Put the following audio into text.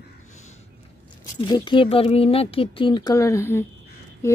देखिए बरबीना की 3 कलर हैं।